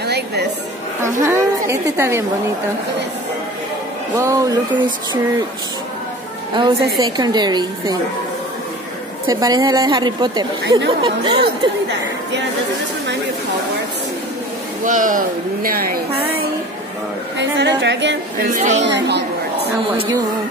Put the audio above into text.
I like this. Ajá, este está bien bonito. Wow, look at this church. Oh, it's a secondary thing. Se parece a la de Harry Potter. I know. I was about to tell you that. Yeah, doesn't this remind you of Hogwarts? Whoa, nice. Hi. Is that a dragon? It's totally Hogwarts. How are you?